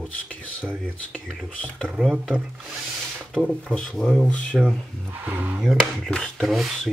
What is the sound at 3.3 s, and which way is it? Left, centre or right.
Speech, centre.